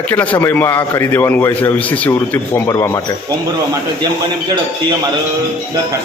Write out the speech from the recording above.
કેટલા સમયમાં આ કરી દેવાનું હોય છે શિષ્યવૃત્તિ ફોર્મ ભરવા માટે? ફોર્મ ભરવા માટે જેમ બને એમ ઝડપથી અમારે દરખાસ્ત.